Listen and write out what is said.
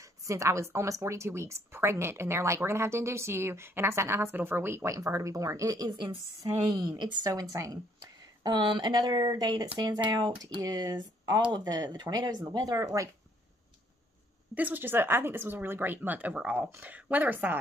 since I was almost 42 weeks pregnant, and they're like, we're going to have to induce you. And I sat in the hospital for a week waiting for her to be born. It is insane. It's so insane. Another day that stands out is all of the tornadoes and the weather. Like, this was just I think this was a really great month overall. Weather aside.